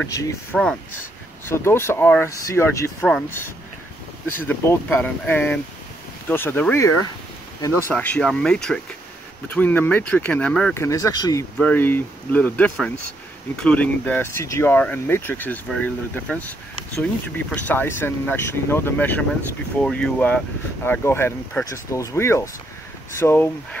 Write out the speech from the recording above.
Fronts. So those are CRG fronts. This is the bolt pattern, and those are the rear, and those actually are Matrix. Between the Matrix and American is actually very little difference, including the CGR and Matrix is very little difference. So you need to be precise and actually know the measurements before you go ahead and purchase those wheels. So